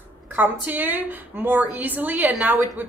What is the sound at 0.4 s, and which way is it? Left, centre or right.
A woman's voice, right.